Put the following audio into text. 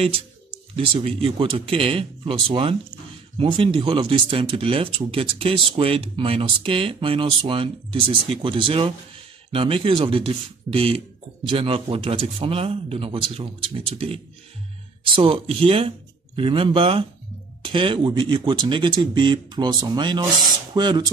This will be equal to k plus 1. Moving the whole of this term to the left, we'll get k squared minus k minus 1. This is equal to 0. Now make use of the general quadratic formula. I don't know what's wrong with me today. So here, remember, k will be equal to negative b plus or minus square root.